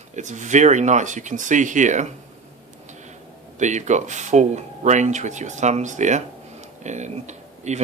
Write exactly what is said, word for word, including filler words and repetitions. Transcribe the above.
It's very nice. You can see here that you've got full range with your thumbs there, and even